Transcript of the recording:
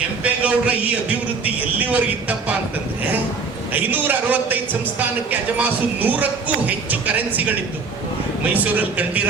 ಕೆಂಪೇಗೌಡರ ಈ ಅಭಿವೃದ್ಧಿ ಎಲ್ಲಿವರೆಗೆ ಇತ್ತಪ್ಪ ಅಂತಂದ್ರೆ 565 ಸಂಸ್ಥಾನಕ್ಕೆ ಅಜಮಾಸು 100ಕ್ಕೂ ಹೆಚ್ಚು ಕರೆನ್ಸಿಗಳಿತ್ತು. ಮೈಸೂರಲ್ಲಿ ಕಂಠೀರವ.